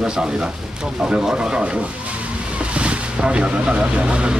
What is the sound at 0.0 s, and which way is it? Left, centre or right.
Speech, centre.